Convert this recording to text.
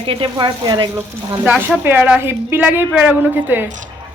কেটে ভরা পেয়ারা, এগুলো খুব ভালো। ডাসা পেয়ারা হেব্বি লাগে এই পেয়ারাগুলো খেতে।